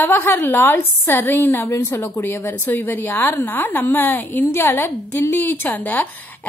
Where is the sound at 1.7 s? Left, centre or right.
Left.